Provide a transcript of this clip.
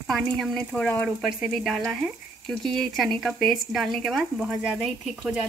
पानी हमने थोड़ा और ऊपर से भी डाला है, क्योंकि ये चने का पेस्ट डालने के बाद बहुत ज़्यादा ही थिक हो जाता।